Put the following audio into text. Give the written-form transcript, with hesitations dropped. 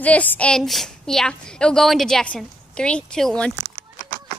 This and yeah, it'll go into Jackson. 3, 2, 1.